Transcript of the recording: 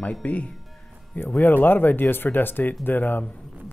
Might be. Yeah, we had a lot of ideas for Destate that